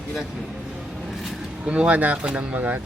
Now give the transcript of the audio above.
Tingnan nyo. Kumuha na ako ng mga